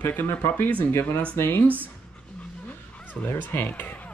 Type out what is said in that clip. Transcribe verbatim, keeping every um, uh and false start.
Picking their puppies and giving us names. So there's Hank.